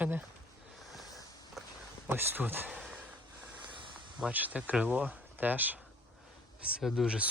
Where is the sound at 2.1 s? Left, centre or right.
Right.